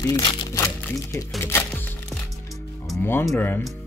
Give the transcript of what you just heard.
Big hit for the box. I'm wondering.